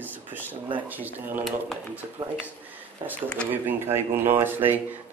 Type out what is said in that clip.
Is to push some latches down and lock that into place. That's got the ribbon cable nicely.